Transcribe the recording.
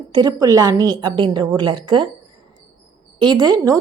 திருப்புல்லானி அப்படின்ற ஊரில் இருக்குது. இது.